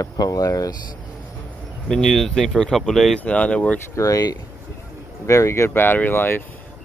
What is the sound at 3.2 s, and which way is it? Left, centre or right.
Speech, centre.